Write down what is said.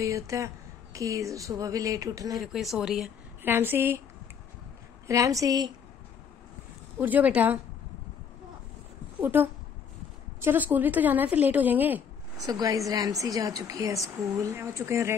ये होता है कि सुबह भी लेट उठना। मेरे को ये सो रही है। रैमसी, रैमसी उठ जाओ बेटा, उठो, चलो स्कूल भी तो जाना है, फिर लेट हो जाएंगे। सो गाइस रैमसी जा चुकी है स्कूल। हो चुके हैं।